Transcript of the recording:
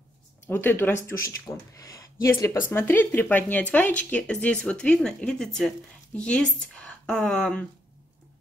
Вот эту растюшечку. Если посмотреть, приподнять ваечки, здесь вот видно, видите, есть.